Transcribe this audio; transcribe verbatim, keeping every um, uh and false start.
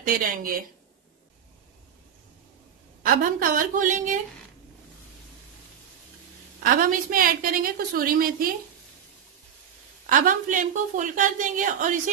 रहेंगे। अब हम कवर खोलेंगे। अब हम इसमें ऐड करेंगे कसूरी मेथी। अब हम फ्लेम को फुल कर देंगे और इसे।